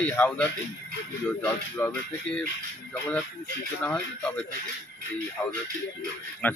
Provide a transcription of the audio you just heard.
এই হাওদাতেই পুজো যবে থেকে জগদ্ধাত্রীর সূচনা হয়েছে তবে থেকে এই হাওদাতেই পুজো হয়েছে।